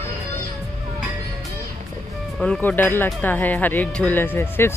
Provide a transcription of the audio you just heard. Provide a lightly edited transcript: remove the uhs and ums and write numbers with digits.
उनको डर लगता है हर एक झूले से। सिर्फ।